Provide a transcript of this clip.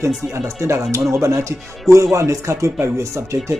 Si understand kangcono ngoba nathi kuye kwanesikhathi whereby we were subjected.